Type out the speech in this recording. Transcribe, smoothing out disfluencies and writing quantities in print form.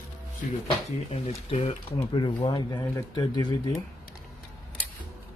Sur le côté, un lecteur, comme on peut le voir, il y a un lecteur DVD.